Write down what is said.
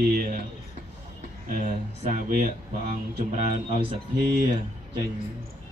សាវកព្រះអង្គចម្រើនដោយសទ្ធាចេញ។